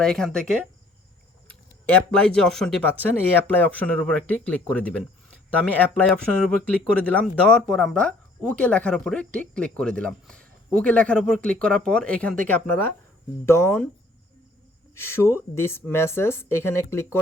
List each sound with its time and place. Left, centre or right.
0.0 s speech: centre
14.9 s speech: centre